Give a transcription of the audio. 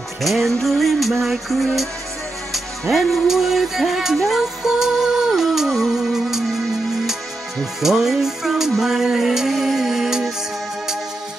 Candle in my grip, and words have no form, are falling from my lips.